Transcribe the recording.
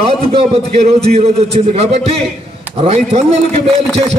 రాజుగా బతికే రోజు ఈ రోజు వచ్చింది. కాబట్టి రైతన్నలకి మేలు చేసే.